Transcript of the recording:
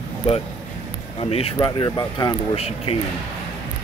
But, I mean, it's right there about time to where she can.